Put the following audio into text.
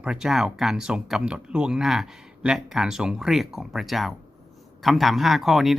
พระเจ้าการทรงกำหนดล่วงหน้า และการทรงเรียกของพระเจ้า คำถาม 5 ข้อนี้